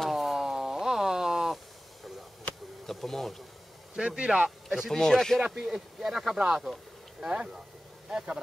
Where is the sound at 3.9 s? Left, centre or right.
Right.